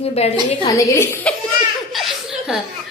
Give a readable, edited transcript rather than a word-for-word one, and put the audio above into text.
बैठ गई है खाने के लिए। हाँ।